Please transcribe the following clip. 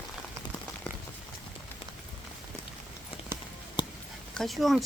ก็ช่วง